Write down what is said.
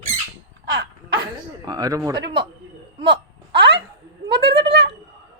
ആ. ഒരു മുറി. ഒരു മോ മോ ആ, ഉമ്മ തീർന്നിട്ടില്ല.